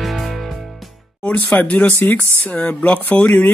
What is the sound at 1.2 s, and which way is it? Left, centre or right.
Speech, left.